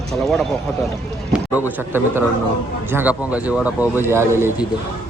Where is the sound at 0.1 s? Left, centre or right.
Centre.